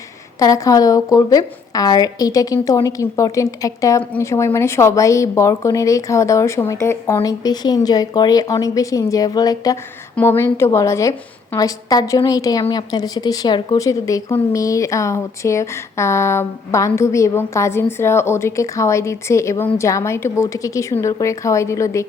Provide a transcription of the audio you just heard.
তারা খাওয়া দাওয়া করবে। আর এইটা কিন্তু অনেক ইম্পর্টেন্ট একটা সময়, মানে সবাই বরকনের এই খাওয়া দাওয়ার সময়টা অনেক বেশি এনজয় করে, অনেক বেশি এনজয়েবল একটা মোমেন্টও বলা যায়। আর তার জন্য এটাই আমি আপনাদের সাথে শেয়ার করছি। তো দেখুন মেয়ের হচ্ছে বান্ধবী এবং কাজিনসরা ওদেরকে খাওয়াই দিচ্ছে এবং জামাই তো বউটাকে কি সুন্দর করে খাওয়াই দিল।